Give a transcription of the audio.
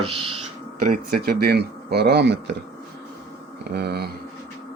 Аж 31 параметр.